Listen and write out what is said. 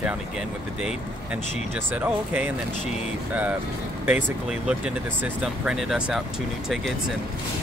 Down again with the date, and she just said, oh, okay, and then she basically looked into the system, printed us out two new tickets, and